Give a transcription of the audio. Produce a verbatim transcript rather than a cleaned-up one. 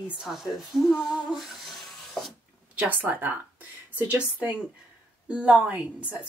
These type of, just like that. So just think lines. That's